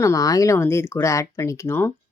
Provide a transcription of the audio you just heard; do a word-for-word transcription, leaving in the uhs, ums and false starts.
நம்ம ஆயிலும் வந்து இது கூட ஆட் பண்ணிக்கணும்.